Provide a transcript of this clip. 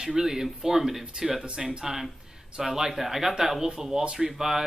Really informative too at the same time. So I like that. I got that Wolf of Wall Street vibe.